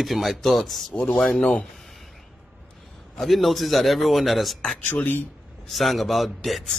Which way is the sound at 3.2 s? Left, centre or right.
Centre.